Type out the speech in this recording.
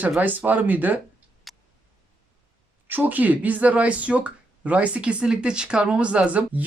Rice var mıydı? Çok iyi. Bizde Rice yok. Rice'i kesinlikle çıkarmamız lazım.